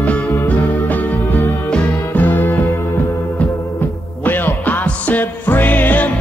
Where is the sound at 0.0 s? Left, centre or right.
Centre.